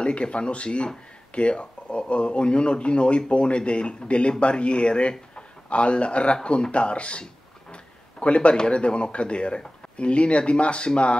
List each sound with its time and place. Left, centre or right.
0.0 s a man's voice: left
7.7 s a sound: left
8.7 s speech: left